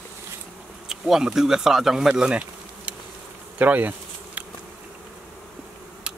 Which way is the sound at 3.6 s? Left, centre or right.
Right.